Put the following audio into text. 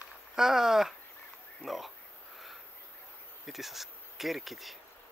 Ah, no. It is a scary kitty.